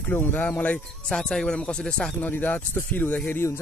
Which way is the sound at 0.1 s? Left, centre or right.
Left.